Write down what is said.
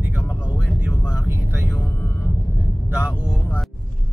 Hindi ka makauwi, hindi mo makakita yung daong.